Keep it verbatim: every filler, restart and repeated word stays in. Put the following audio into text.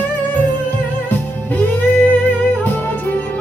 미워하지.